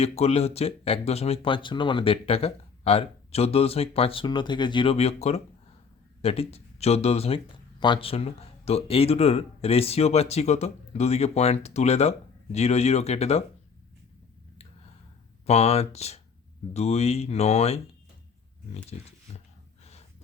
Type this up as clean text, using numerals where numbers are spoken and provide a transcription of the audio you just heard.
বিয়োগ করলে হচ্ছে 1.50, মানে 1.5 টাকা। আর 14.50 থেকে 0 বিয়োগ করো, that is 14.50। তো এই দুটোর রেশিও পাচ্ছি কত? দুদিকে পয়েন্ট তুলে দাও, 0 0 কেটে দাও, 5 2 9 নিচে।